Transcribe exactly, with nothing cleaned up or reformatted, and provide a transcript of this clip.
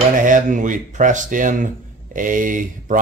Went ahead and we pressed in a bronze.